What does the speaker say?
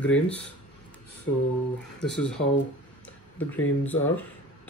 Grains. So this is how the grains are.